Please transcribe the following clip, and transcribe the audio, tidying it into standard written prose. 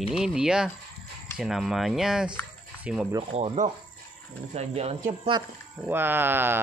Ini dia si namanya si mobil kodok bisa jalan cepat. Wah.